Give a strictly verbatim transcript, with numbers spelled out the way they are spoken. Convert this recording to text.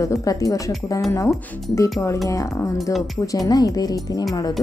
ಪ್ರತಿ ವರ್ಷ ಕೂಡ ನಾವು ದೀಪಾವಳಿಯ ಒಂದು ಪೂಜೆಯನ್ನು ಇದೇ ರೀತಿಯೇ ಮಾಡೋದು.